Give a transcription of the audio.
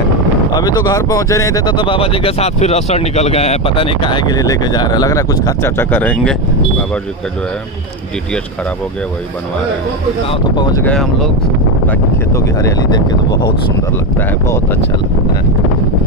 अभी तो घर पहुंचे नहीं थे तो बाबा जी के साथ फिर रसड़ निकल गए हैं, पता नहीं काहे के लिए लेके जा रहे हैं, लग रहा है कुछ खर्चा वर्चा करेंगे। बाबा जी का जो है DTH खराब हो गया, वही बनवा रहे हैं। गाँव तो पहुंच गए हम लोग। बाकी खेतों की हरियाली देख के तो बहुत सुंदर लगता है, बहुत अच्छा लगता है।